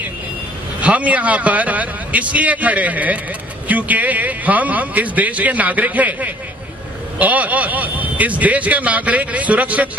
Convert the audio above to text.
हम यहाँ पर इसलिए खड़े हैं क्योंकि हम इस देश के नागरिक हैं और इस देश के नागरिक सुरक्षित।